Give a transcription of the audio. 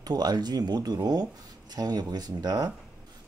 Auto RGB 모드로 사용해 보겠습니다.